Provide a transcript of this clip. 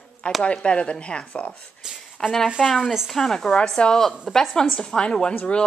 I got it better than half off. And then I found this kind of garage sale. The best ones to find are ones real.